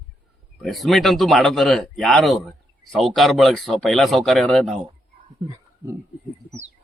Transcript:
Press meet ಅಂತೂ ಮಾಡತಾರ. ಯಾರು ಅವ್ರು? ಸಾವ್ಕಾರ ಬಳಗ, ಪೈಲಾ ಸಾವ್ಕಾರ ಯಾರ? ನಾವು.